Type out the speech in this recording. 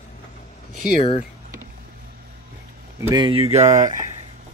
here, and then you got